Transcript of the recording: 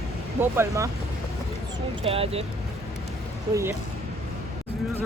બોપલમાં શું છે આજે જોઈએ.